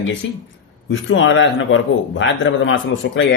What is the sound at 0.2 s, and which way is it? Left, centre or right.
A man's voice, left.